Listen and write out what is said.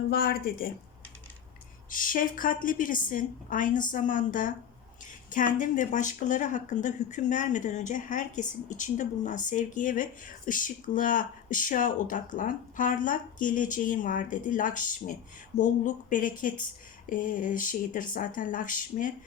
Var dedi. Şefkatli birisin aynı zamanda. Kendin ve başkaları hakkında hüküm vermeden önce herkesin içinde bulunan sevgiye ve ışığa odaklan. Parlak geleceğin var dedi Lakshmi. Bolluk, bereket şeyidir zaten Lakshmi.